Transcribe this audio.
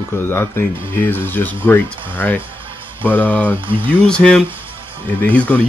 Because I think his is just great. All right, but you use him, and then he's going to